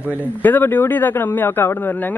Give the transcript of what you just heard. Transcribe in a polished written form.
പോലെ. ഇതിപ്പോ ഡ്യൂട്ടി ഇതാക്കണം അമ്മ ഒക്കെ അവിടെ നിന്ന്. ഞങ്ങൾ.